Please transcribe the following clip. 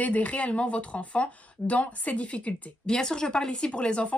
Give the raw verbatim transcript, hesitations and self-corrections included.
D'aider réellement votre enfant dans ses difficultés. Bien sûr, je parle ici pour les enfants.